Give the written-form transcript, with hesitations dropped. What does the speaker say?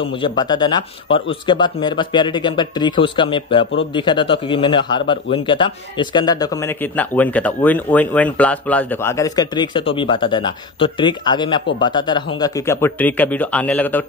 तो मुझे बता देना। और उसके बाद मेरे पास प्रायोरिटी गेम का ट्रिक है, उसका मैं प्रूफ दिखा देता हूँ, क्योंकि मैंने हर बार विन किया था। इसके अंदर देखो मैंने कितना विन किया था, win win win plus plus. देखो अगर इसका ट्रिक है तो भी बता देना, तो ट्रिक आगे मैं आपको बताता रहूंगा, क्योंकि आपको ट्रिक का वीडियो आने लगा तो।